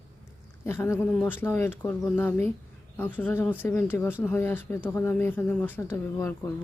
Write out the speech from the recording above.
এখানে কোনো মশলাও অ্যাড করব না আমি। মাংসটা যখন 70% হয়ে আসবে তখন আমি এখানে মশলাটা ব্যবহার করব।